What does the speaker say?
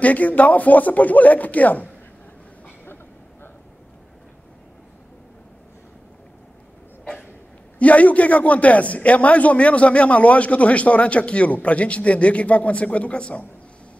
Ter que dar uma força para os moleques pequenos. E aí o que que acontece? É mais ou menos a mesma lógica do restaurante Aquilo, para a gente entender o que vai acontecer com a educação.